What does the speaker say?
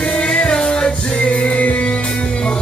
G.